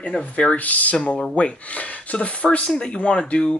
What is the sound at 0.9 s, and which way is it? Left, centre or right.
Speech, left.